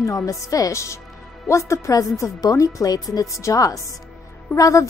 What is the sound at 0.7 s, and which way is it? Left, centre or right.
Speech, left.